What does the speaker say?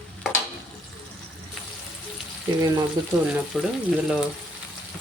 ఇవి మగ్గుతూ ఉన్నప్పుడు ఇందులో.